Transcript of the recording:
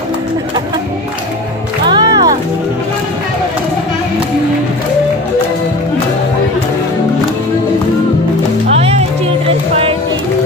Ah! Ay, may children's party.